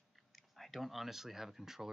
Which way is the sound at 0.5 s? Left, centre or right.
Centre.